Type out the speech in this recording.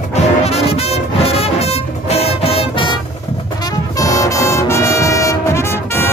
(no speech)